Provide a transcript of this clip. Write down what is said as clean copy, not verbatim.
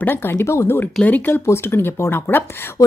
அப்படின்னா கண்டிப்பாக வந்து ஒரு கிளரிக்கல் போஸ்ட்டுக்கு நீங்கள் போனால் கூட ஒரு